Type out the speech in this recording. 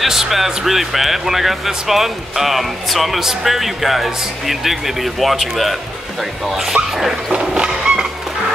Just spazzed really bad when I got this one, so I'm gonna spare you guys the indignity of watching that.